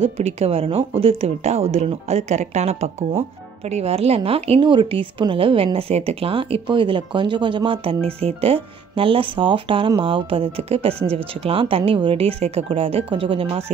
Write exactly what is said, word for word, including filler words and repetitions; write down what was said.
பிடிக்க வரணும், உதிர்த்து விட்டால் உதிரணும். அது கரெக்டான பக்குவம். அப்படி வரலன்னா இன்னும் ஒரு டீஸ்பூன் அளவு வெண்ணெய் சேர்த்துக்கலாம். இப்போது இதில் கொஞ்சம் கொஞ்சமாக தண்ணி சேர்த்து நல்லா சாஃப்டான மாவு பதத்துக்கு பிசைஞ்சு வச்சுக்கலாம். தண்ணி ஒரேடியே சேர்க்கக்கூடாது, கொஞ்சம் கொஞ்சமாக.